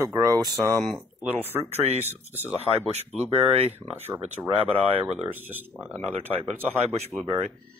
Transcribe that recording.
Grow some little fruit trees. This is a highbush blueberry. I'm not sure if it's a rabbit eye or whether it's just another type, but it's a highbush blueberry.